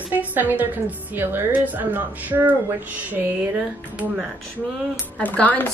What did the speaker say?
They sent me their concealers. I'm not sure which shade will match me. I've gotten